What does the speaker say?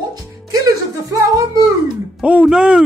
Watch Killers of the Flower Moon. Oh no!